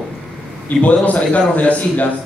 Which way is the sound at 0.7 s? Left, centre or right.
Left.